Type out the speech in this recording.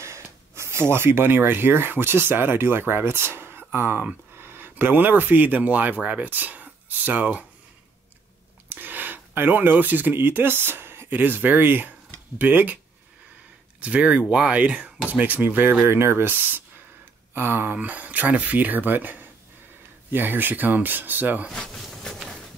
Fluffy bunny right here, which is sad. I do like rabbits. But I will never feed them live rabbits. So I don't know if she's going to eat this. It is very big. It's very wide, which makes me very, very nervous. Trying to feed her, but yeah, here she comes. So.